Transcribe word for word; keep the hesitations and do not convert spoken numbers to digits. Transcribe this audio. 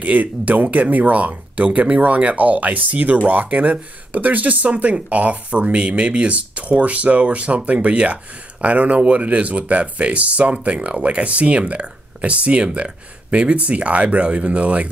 It, don't get me wrong. Don't get me wrong at all. I see The Rock in it, but there's just something off for me. Maybe his torso or something, but yeah, I don't know what it is with that face. Something though. Like, I see him there. I see him there. Maybe it's the eyebrow, even though like